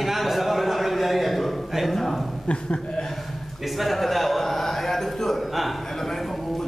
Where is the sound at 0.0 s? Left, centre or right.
Centre.